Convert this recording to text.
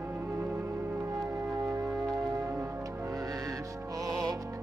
To taste of